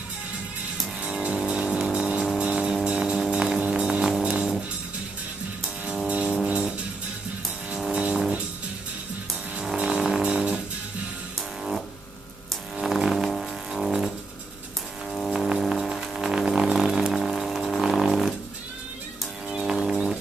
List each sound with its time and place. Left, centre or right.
1.0 s music: centre
6.0 s music: right
6.3 s music: centre
7.9 s music: centre
9.9 s music: centre
10.2 s music: right
12.7 s music: centre
13.3 s music: centre
16.8 s a sound: centre
17.1 s music: centre
19.5 s music: centre